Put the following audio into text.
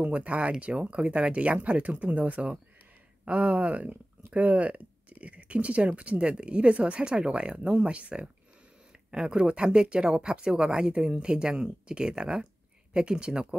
건 다 알죠. 거기다가 이제 양파를 듬뿍 넣어서 그 김치전을 부친데 입에서 살살 녹아요. 너무 맛있어요. 그리고 단백질하고 밥새우가 많이 들어있는 된장찌개에다가 백김치 넣고.